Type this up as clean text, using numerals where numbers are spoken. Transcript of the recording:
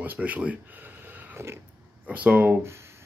Especially. So.